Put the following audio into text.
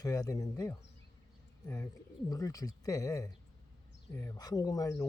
줘야 되는데요. 물을 줄 때 황금알.